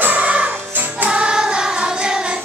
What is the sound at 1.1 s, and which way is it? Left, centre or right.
Music, centre.